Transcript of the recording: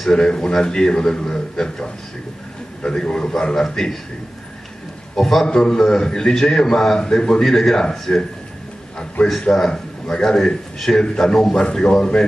Essere un allievo del classico, perché volevo fare l'artistico. Ho fatto il liceo, ma devo dire grazie a questa magari scelta non particolarmente.